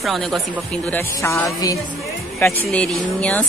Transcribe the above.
Um negocinho pra pendurar chave, prateleirinhas.